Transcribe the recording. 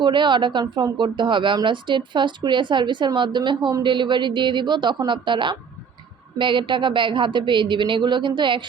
করে order confirm করতে হবে। আমরা stayed fast courier সার্ভিসের মাধ্যমে হোম ডেলিভারি দিয়ে দিব, তখন আপনারা ব্যাগের টাকা ব্যাগ হাতে পেয়ে দিবেন। এগুলো কিন্তু